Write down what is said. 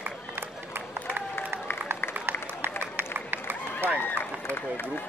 Fai foto del gruppo.